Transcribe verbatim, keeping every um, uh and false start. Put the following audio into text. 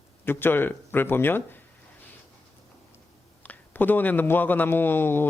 육 절을 보면 포도원에 무화과 나무.